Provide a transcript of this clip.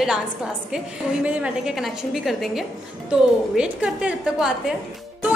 Dance class के, वही मेरे मैटर के कनेक्शन भी कर देंगे। तो वेट करते हैं जब तक वो आते हैं। तो।